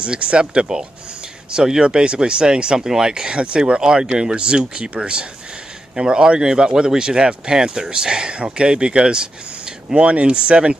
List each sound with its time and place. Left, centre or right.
0.0 s speech: right